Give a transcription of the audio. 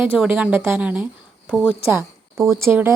ജോഡി കണ്ടെത്താനാണ്. പൂച്ച. പൂച്ചയുടെ.